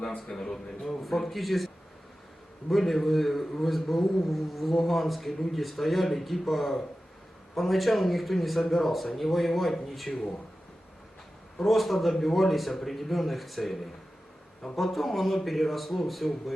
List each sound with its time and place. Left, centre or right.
0.3 s a man's voice: centre
0.5 s a man's voice: centre
11.6 s a man's voice: centre